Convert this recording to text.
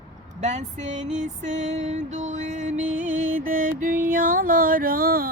Ben seni sevduğumu de dünyalara.